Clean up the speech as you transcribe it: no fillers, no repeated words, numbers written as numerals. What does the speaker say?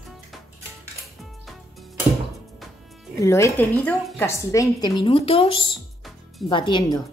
Lo he tenido casi 20 minutos batiendo.